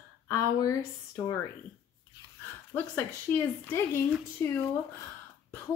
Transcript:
Our story. Looks like she is digging to